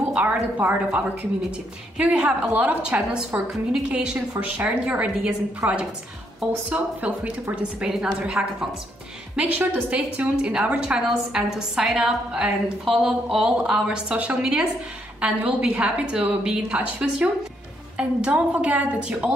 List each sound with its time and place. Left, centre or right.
0.1 s a woman's voice: right
5.6 s a woman's voice: right
6.7 s a woman's voice: centre
11.1 s a woman's voice: centre